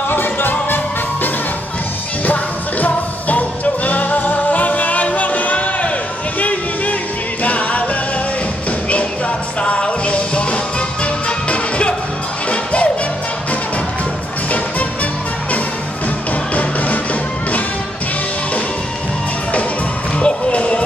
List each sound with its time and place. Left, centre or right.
0.1 s music: left
2.2 s music: left
7.4 s music: left
9.6 s music: left
16.5 s music: left
20.2 s music: left